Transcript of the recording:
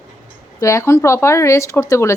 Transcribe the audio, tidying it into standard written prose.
তো এখন proper rest করতে বলেছে।